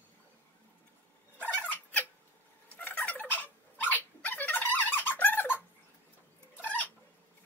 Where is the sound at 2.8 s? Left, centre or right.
Left.